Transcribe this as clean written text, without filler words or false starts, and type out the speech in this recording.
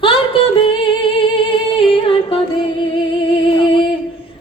আর কবে, আর কবে?